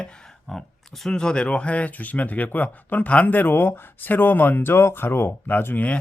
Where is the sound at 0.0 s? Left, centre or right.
Centre.